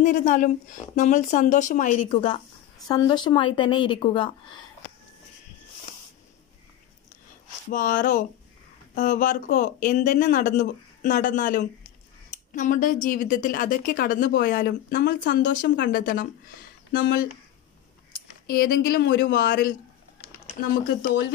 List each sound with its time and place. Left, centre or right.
0.0 s a woman's voice: left
7.7 s a woman's voice: left
18.6 s a woman's voice: left